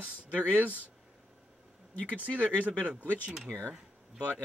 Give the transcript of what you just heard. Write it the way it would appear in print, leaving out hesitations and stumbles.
There is, you can see there is a bit of glitching here, but